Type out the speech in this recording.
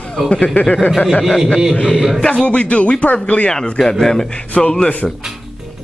Okay. That's what we do. We perfectly honest, goddammit. So listen.